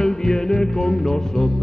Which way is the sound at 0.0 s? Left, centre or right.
Left.